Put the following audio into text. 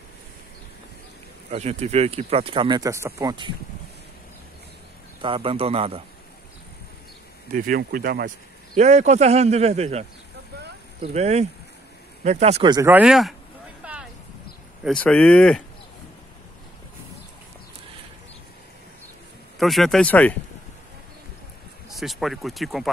A gente vê que praticamente esta ponte está abandonada. Deviam cuidar mais. E aí, conterrâneo de Verdejante? Tudo bem? Como é que tá as coisas? Joinha? É isso aí. Então, gente, é isso aí. Vocês podem curtir, compartilhar.